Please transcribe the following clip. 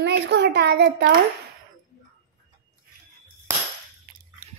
मैं इसको हटा देता हूँ।